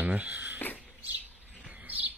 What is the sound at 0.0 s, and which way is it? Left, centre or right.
Speech, right.